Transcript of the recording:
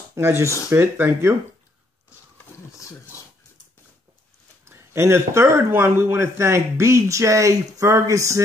I just spit, thank you. And the third one, we want to thank BJ Ferguson.